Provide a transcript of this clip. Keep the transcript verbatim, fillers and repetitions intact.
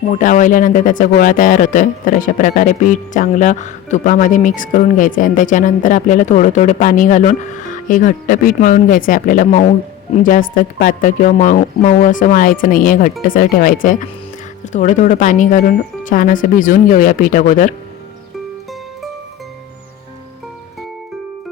मूठ आवळल्यानंतर त्याचा गोळा तयार होतो आहे. तर अशा प्रकारे पीठ चांगलं तुपामध्ये मिक्स करून घ्यायचं आहे आणि त्याच्यानंतर आपल्याला थोडं थोडं पाणी घालून हे घट्ट पीठ मळून घ्यायचं आहे. आपल्याला मऊ जास्त पातळ किंवा मऊ मऊ असं मळायचं नाही आहे, घट्टसर ठेवायचं आहे. तर थोडं थोडं पाणी घालून छान असं भिजवून घेऊया पीठ अगोदर.